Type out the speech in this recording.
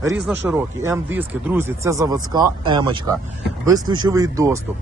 Різноширокі М-диски, друзі, це заводська емочка, безключовий доступ.